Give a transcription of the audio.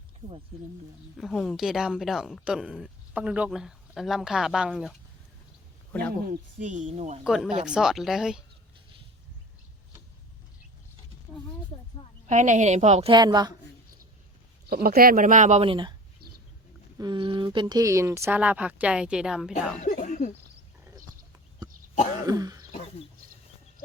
คือว่าสีเหลือง หงเจดำพี่น้องต้นปักดกๆนะอันลำขาบังอยู่ คุณนะ ยังสี่หน่วย ก้นมาอยากสอดเลยเฮ้ย ภายในเห็นไอ้พ่อบักแทนบ่ บักแทนบ่ได้มาบ่วันนี้นะ เป็นที่ศาลาพักใจเจดำพี่น้อง